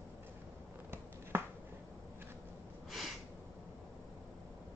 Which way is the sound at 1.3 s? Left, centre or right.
Right.